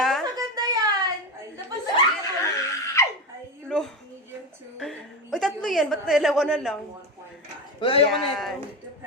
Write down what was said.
Maganda yan! Dapat sa Lo. Uy, tatlo yan. Ba't dalawa na lang? Uy, ayoko na ito. Yan.